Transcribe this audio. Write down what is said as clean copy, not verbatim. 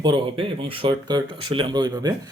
বড় হবে এবং শর্টকাট আসলে আমরা ওইভাবে।